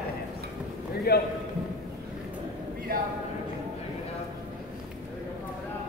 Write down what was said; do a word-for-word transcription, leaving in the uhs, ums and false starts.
Here you go. Feet out. There you go. Pop it out.